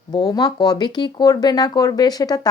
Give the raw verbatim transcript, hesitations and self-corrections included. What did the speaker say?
বৌমা কবে কি করবে না করবে সেটা।